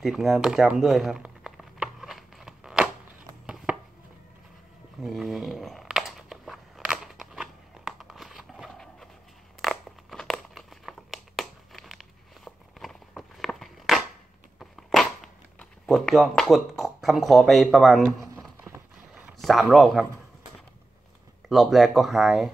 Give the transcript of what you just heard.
ติดงานประจำด้วยครับ นี่ กดคำขอไปประมาณ 3 รอบครับ รอบแรกก็หาย